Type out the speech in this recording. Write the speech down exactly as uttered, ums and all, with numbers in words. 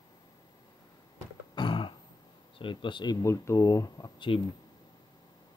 So it was able to achieve.